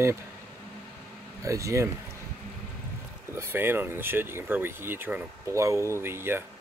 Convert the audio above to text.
Amp AGM. Got the fan on in the shed, you can probably hear trying to blow all the